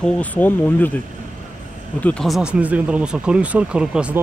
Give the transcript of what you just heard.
9, 10, 11 дейт. Өтө тазасын издегендер болсо, көрүңүздөр, коробкасы да.